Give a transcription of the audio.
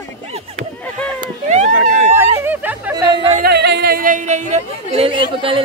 Mira, mira, mira, mira, mira, mira.